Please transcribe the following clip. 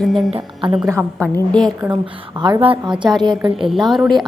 இருந்துட்டு அனுகிரகம் பண்ணிகிட்டே இருக்கணும். ஆழ்வார் ஆச்சாரியர்கள் எல்லாருடைய.